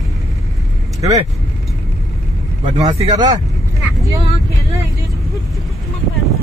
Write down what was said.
बदमाशी कर रहा है। जो वहाँ खेलना है, जो कुछ।